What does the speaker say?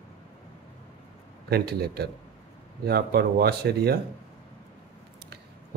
Ventilator. यहाँ पर wash area.